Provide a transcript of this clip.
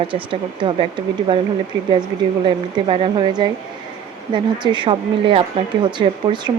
চেষ্টা করতে হবে। একটা ভিডিও ভাইরাল হলে প্রিভিয়াস ভিডিওগুলো এমনিতে ভাইরাল হয়ে যায়। দেন হচ্ছে সব মিলে আপনাকে হচ্ছে পরিশ্রম।